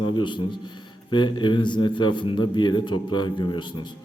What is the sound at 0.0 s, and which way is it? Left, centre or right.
A man's voice, centre.